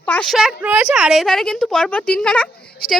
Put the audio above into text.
501 রয়েছে। আর এধারে কিন্তু পরপর তিনখানা।